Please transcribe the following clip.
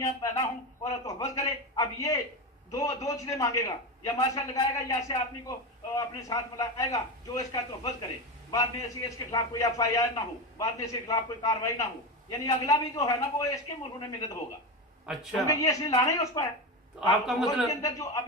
मैं ना हूँ और तहफ़्फ़ुज़ करे। अब ये दो दो चीजें मांगेगा, या मार्शल लगाएगा या ऐसे आदमी को अपने साथ मिलाएगा जो इसका तहफ़्फ़ुज़ करे, बाद में इसके खिलाफ कोई FIR ना हो, बाद में इसके खिलाफ कोई कार्रवाई ना हो, यानी अगला भी जो है ना वो इसके मरहून मिन्नत होगा। अच्छा, क्योंकि ये इसने लाना ही उसको है। तो आपका मतलब के अंदर जो।